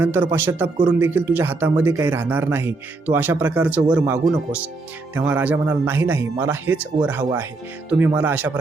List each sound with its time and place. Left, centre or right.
0.0 s speech: centre